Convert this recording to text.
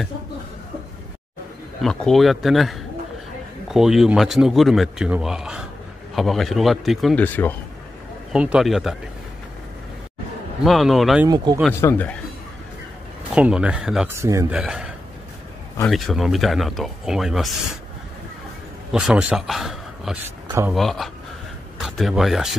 まあこうやってね、こういう街のグルメっていうのは幅が広がっていくんですよ。本当ありがたい。まあLINE も交換したんで、今度ね、楽水園で兄貴と飲みたいなと思います。ごちそうさまでした。明日は館林。